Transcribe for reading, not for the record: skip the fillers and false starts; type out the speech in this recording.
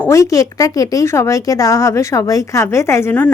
ওই কেকটা কেটেই সবাইকে দেওয়া হবে, সবাই খাবে, তাই জন্য।